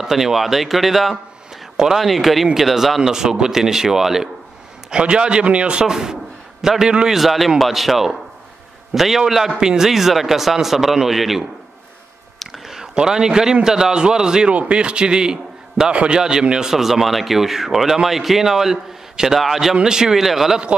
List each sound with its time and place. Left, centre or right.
0.0 s speech: centre
4.9 s a man's voice: centre
7.2 s speech: centre
12.6 s a sound: centre
12.9 s a man's voice: centre
16.2 s speech: centre